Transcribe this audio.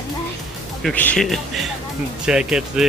क्योंकि जैकेट से।